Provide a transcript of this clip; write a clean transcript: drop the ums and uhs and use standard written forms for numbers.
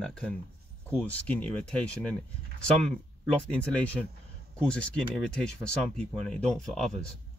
That can cause skin irritation, and some loft insulation causes skin irritation for some people and it don't for others.